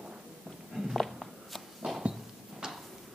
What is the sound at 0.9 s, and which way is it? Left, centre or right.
Walk, centre.